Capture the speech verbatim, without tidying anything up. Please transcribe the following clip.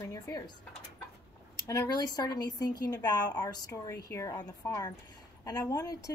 Your fears. And it really started me thinking about our story here on the farm. And I wanted to